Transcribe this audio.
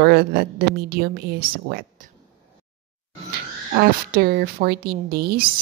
That the medium is wet. After 14 days,